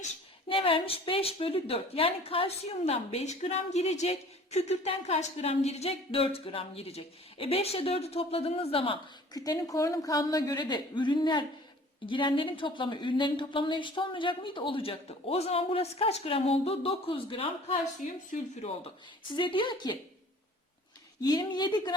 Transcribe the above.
Ne vermiş? 5 bölü 4. Yani kalsiyumdan 5 gram girecek. Kükürtten kaç gram girecek? 4 gram girecek. 5 ile 4'ü topladığınız zaman kütlenin korunum kanununa göre de ürünler, girenlerin toplamı ürünlerin toplamına eşit olmayacak mıydı? Olacaktı. O zaman burası kaç gram oldu? 9 gram kalsiyum sülfür oldu. Size diyor ki 27 gram.